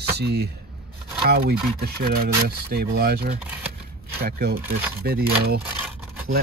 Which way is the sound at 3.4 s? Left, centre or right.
Centre.